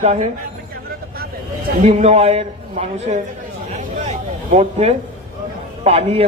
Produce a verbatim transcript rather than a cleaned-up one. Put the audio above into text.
নিম্ন আয়ের মানুষের মধ্যে পানি।